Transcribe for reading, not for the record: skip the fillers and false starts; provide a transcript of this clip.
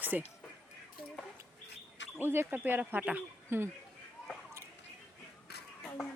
ওই যে একটা পেয়ারা ফাটা।